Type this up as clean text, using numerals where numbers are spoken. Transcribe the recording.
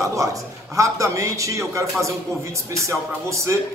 Estaduais. Rapidamente, eu quero fazer um convite especial para você.